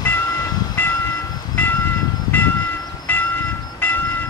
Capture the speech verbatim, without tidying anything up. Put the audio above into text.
(no speech)